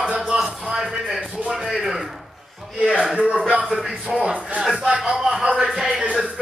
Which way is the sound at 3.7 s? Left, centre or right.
Centre.